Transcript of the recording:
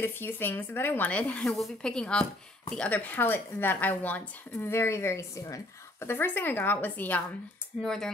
A few things that I wanted. I will be picking up the other palette that I want very, very soon. But the first thing I got was the Northern.